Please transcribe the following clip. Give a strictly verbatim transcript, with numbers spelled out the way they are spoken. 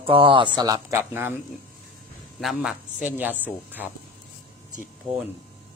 ก็สลับกับน้ำ น้ำหมักเส้นยาสูบครับ ฉีดพ่น